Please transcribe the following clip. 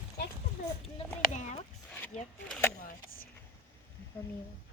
Як тебе? Добрий день, Алекс. Як називається? Каміла.